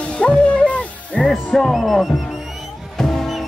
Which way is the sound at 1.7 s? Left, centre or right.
Centre.